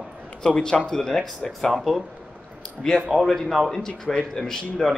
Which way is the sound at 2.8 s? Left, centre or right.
Centre.